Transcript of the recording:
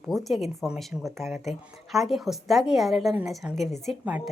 ಪೂರ್ತಿಯಾಗಿ ಇನ್ಫಾರ್ಮೇಷನ್ ಗೊತ್ತಾಗುತ್ತೆ. ಹಾಗೆ ಹೊಸದಾಗಿ ಯಾರೆಲ್ಲ ನನ್ನ ಚಾನಲ್ಗೆ ವಿಸಿಟ್ ಮಾಡ್ತಾ